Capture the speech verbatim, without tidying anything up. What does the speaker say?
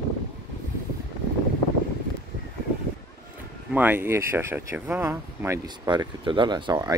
Mai e și așa ceva, mai dispare câteodată sau.